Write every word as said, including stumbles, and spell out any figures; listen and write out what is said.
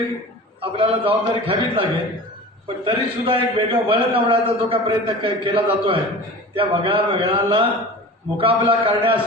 आपल्याला जबाबदारी घ्यावीच लागेल, पण तरीसुद्धा एक वेगळं वळण लावण्याचा जो काय प्रयत्न क- केला जातो आहे, त्या वेगळ्या वळणाला मुकाबला करण्यास.